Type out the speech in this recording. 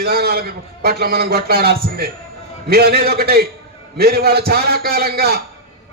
విధానాల పట్ల మనం కొట్లాడాల్సిందే. మేము అనేది ఒకటి, మీరు ఇవాళ చాలా కాలంగా